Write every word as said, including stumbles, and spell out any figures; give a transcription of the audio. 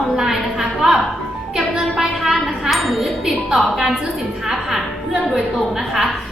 อนไลน์นะคะ ก็เก็บเงินปลายทางนะคะ หรือติดต่อการซื้อสินค้าผ่านเพื่อนโดยตรงนะคะ